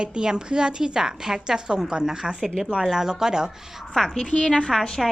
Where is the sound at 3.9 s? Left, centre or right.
Centre.